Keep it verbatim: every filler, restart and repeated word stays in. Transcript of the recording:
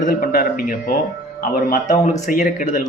கெடுதல் பண்ணுறாரு அப்படிங்கிறப்போ அவர் மற்றவங்களுக்கு செய்கிற கெடுதல்.